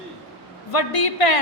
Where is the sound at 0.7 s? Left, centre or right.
Left.